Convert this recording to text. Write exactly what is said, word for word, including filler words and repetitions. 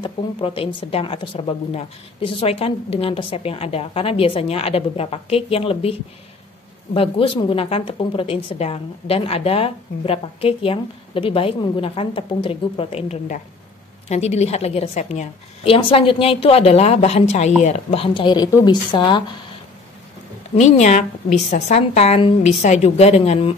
Tepung protein sedang atau serbaguna, disesuaikan dengan resep yang ada. Karena biasanya ada beberapa cake yang lebih bagus menggunakan tepung protein sedang dan ada beberapa cake yang lebih baik menggunakan tepung terigu protein rendah. Nanti dilihat lagi resepnya. Yang selanjutnya itu adalah bahan cair. Bahan cair itu bisa minyak, bisa santan, bisa juga dengan